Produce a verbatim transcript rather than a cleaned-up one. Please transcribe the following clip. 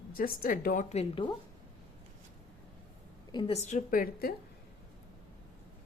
Just a dot will do. இந்த strip எடுத்து.